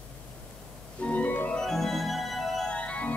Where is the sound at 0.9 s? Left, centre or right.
Left.